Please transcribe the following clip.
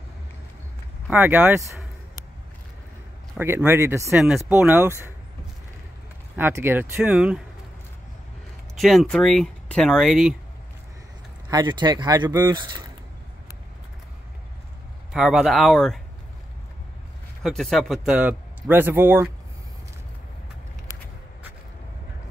All right, guys, we're getting ready to send this bullnose out to get a tune. Gen 3 10R80 Hydrotech Hydroboost. Power by the hour. Hooked us up with the reservoir.